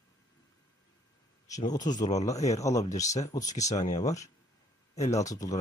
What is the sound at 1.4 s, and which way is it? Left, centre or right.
Speech, centre.